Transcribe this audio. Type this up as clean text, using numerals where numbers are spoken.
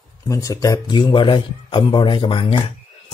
Mình sẽ kẹp dương vào đây, âm vào đây các bạn nha.